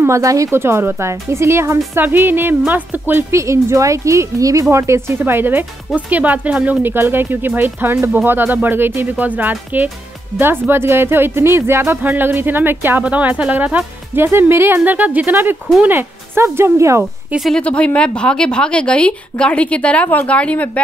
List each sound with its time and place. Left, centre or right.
0.0 s speech: right
0.6 s speech: right
3.3 s speech: right
17.6 s a woman's voice: centre